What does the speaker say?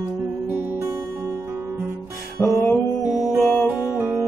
Oh.